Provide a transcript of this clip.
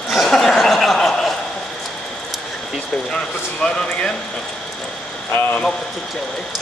He's the You want to put some light on again? Not particularly.